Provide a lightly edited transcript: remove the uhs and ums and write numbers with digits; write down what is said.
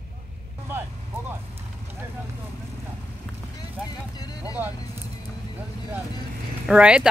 Never mind. Hold on. Back up. Hold on. Let us get out of here. Right?